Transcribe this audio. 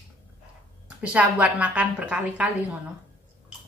Bisa buat makan berkali-kali ngono.